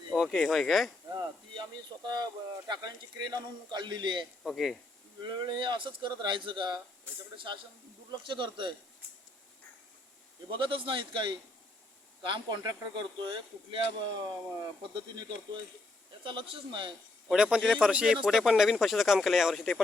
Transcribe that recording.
Okay, होय काय? हा, ती आम्ही स्वतः टाकळ्यांची क्रेन आणून काढलेली आहे. वेळोवेळी हे असंच करत राहायचं का? याच्याकडे शासन दुर्लक्ष करतंय, हे बघतच नाहीत काही. काम कॉन्ट्रॅक्टर करतोय, कुठल्या पद्धतीने करतोय याचा लक्षच नाही. पुढे पण तिथे फरशी, पुढे पण नवीन फरशीचं काम केलं यावर्षी ते पण.